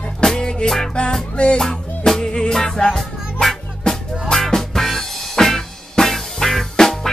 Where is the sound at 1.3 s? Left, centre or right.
Left.